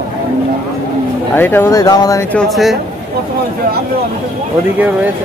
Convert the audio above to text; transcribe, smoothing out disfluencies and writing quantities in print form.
আর এটা বোধহয় দামাদামি চলছে, ওদিকে রয়েছে।